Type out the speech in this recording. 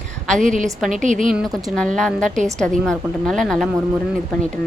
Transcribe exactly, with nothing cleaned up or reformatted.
அதையும் ரிலீஸ் பண்ணிவிட்டு இதையும் இன்னும் கொஞ்சம் நல்லா இருந்தால் டேஸ்ட் அதிகமாக இருக்குன்றனால நல்லா மொறு மொறுன்னு இது பண்ணிட்டு இருந்தேன்.